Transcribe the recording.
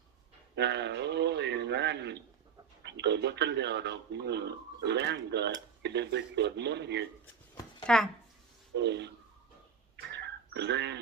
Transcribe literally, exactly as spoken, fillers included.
อ่าโอ้ยงานก็บ่ทันแล้วดอกมื้อแลงก็สิได้ไปสวดมนต์อีก ค่ะ เออก็เลย